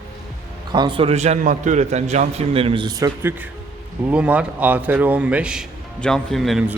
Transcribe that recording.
Kanserojen madde üreten cam filmlerimizi söktük. Llumar ATR 15 cam filmlerimizi.